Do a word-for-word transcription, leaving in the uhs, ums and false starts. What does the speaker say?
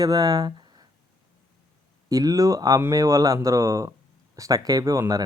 కదా, ఇల్లు అమ్మే వాళ్ళందరూ స్టక్ అయిపోయి ఉన్నారు.